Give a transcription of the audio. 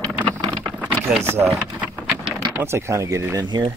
Because once I kind of get it in here,